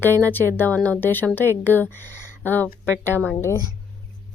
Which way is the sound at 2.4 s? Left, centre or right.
Left.